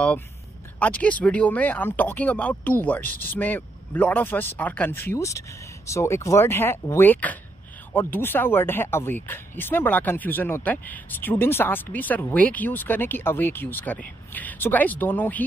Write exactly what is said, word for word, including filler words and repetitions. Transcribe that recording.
आज के इस वीडियो में I am talking about two words जिसमें lot of us are confused. So एक वर्ड है वेक और दूसरा वर्ड है अवेक। इसमें बड़ा कंफ्यूजन होता है। Students ask me, sir, wake use करें कि अवेक यूज़ करें? सो गाइस, दोनों ही।